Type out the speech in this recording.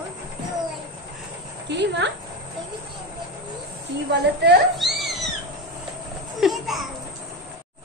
কি মা, কি বলো তো?